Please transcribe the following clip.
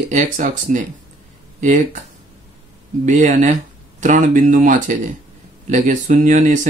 X અક્ષને 1, 2 અને 3 બિંદુમાં છેદે, એટલે કે શૂન્યની.